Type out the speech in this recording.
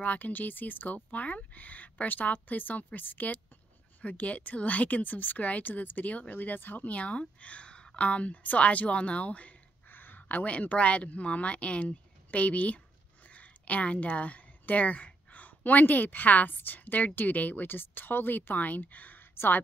Rockin' JC's Goat Farm. First off, please don't forget to like and subscribe to this video. It really does help me out. So as you all know, I went and bred Mama and baby, and they're one day past their due date, which is totally fine. So I